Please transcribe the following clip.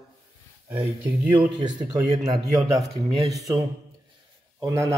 I tych diod jest tylko jedna dioda w tym miejscu. Ona na